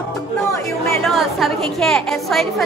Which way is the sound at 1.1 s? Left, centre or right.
Centre.